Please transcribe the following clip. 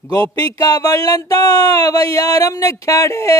గోపిక వాళ్ళంతా వయ్యారం నెక్కాడే.